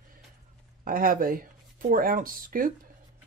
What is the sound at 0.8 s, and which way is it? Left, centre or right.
Speech, right.